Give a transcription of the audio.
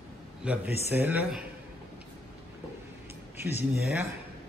Lave-vaisselle, cuisinière.